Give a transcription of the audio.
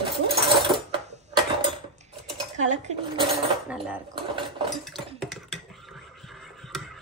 இருக்கும். கலக்குனீங்கன்னா நல்லாயிருக்கும்.